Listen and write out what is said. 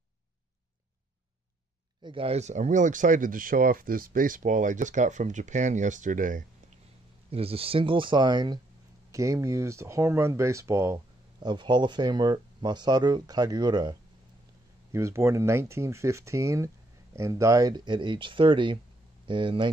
Hey guys, I'm real excited to show off this baseball I just got from Japan yesterday. It is a single sign, game-used home run baseball of Hall of Famer Masaru Kageura. He was born in 1915 and died at age 30 in